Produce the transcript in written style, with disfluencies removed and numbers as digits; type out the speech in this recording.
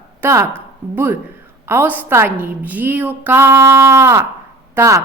Так, Б. А останній бджілка. Так.